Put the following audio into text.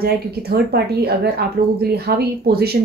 जाए, क्योंकि third party अगर आप लोगों के लिए हावी पोजीशन।